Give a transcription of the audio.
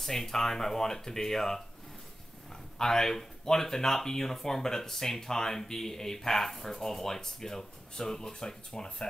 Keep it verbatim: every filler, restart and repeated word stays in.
Same time, I want it to be, uh, I want it to not be uniform, but at the same time be a path for all the lights to go, so it looks like it's one effect.